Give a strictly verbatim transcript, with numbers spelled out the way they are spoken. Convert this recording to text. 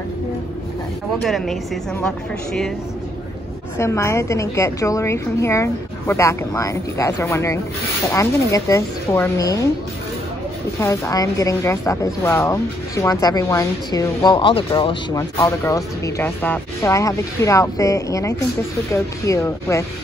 Yeah. Okay. I will go to Macy's and look for shoes. So Maya didn't get jewelry from here. We're back in line if you guys are wondering. But I'm gonna get this for me because I'm getting dressed up as well. She wants everyone to, well, all the girls, she wants all the girls to be dressed up. So I have a cute outfit, and I think this would go cute with